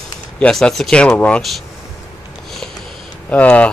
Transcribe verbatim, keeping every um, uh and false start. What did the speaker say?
Yes, that's the camera, Bronx. Uh.